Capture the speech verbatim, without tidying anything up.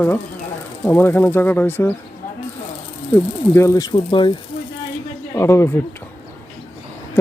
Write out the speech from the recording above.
আমার এখানে জায়গাটা হয়েছে বিয়াল্লিশ ফুট বাই আঠারো ফিট।